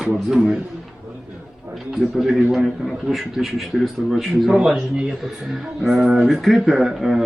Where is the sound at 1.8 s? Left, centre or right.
Centre.